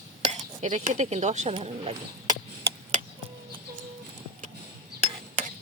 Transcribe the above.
এটা খেতে কিন্তু অসাধারণ লাগে।